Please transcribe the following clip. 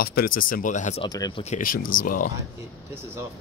But it's a symbol that has other implications as well. It pisses off.